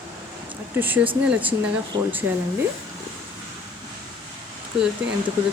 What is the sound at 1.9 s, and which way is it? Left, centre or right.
Speech, centre.